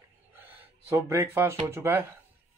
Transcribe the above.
सो breakfast हो चुका है।